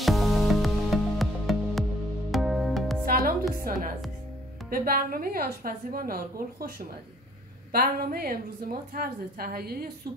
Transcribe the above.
سلام دوستان عزیز، به برنامه آشپزی با نارگل خوش اومدید. برنامه امروز ما طرز تهیه سوپ.